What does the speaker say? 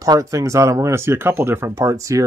part things on them. We're going to see a couple different parts here.